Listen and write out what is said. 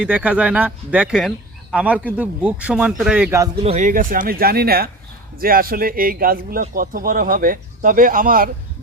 দেখা যায় না। দেখেন আমার কিন্তু বুক সমান প্রায় এই গাছগুলো হয়ে গেছে। আমি জানি না যে আসলে এই গাছগুলো কত বড় হবে, তবে আমার